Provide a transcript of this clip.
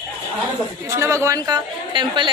कृष्ण भगवान का टेम्पल है।